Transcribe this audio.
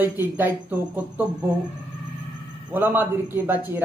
নৈতিক দায়িত্ব, কর্তব্য ওলামাদেরকে বাঁচিয়ে।